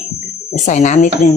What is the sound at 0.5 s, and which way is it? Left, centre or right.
Speech, left.